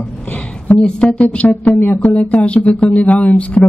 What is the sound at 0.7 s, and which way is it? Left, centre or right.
Speech, left.